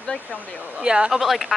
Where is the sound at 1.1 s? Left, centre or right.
Centre.